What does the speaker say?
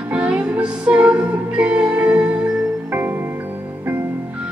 I am myself again.